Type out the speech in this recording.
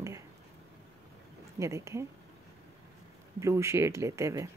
ये देखें blue shade लेते हुए।